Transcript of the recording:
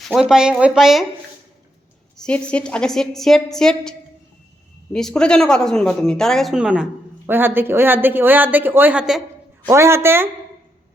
ওই পায়ে, ওই পায়ে। সিট, সিট, আগে seat, seat, seat. বিস্কুটের জন্য কথা শুনবা তুমি, তার আগে শুনবা না। ওই হাত দেখি, ওই হাত দেখি, ওই হাত দেখি, ওই হাতে, ওই হাতে।